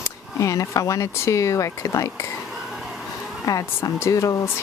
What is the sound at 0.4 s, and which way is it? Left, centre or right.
Speech, left.